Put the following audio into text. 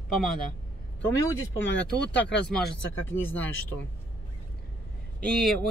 Помада. То у меня вот здесь помада, то вот так размажется, как не знаю что. И